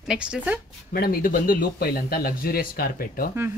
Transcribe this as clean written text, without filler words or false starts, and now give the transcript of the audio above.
Next sir? Madam, ಇದು ಬಂದು loop ಪೈಲ್ ಅಂತ ಲಕ್ಸುರಿಯಸ್ ಕಾರ್ಪೆಟ್.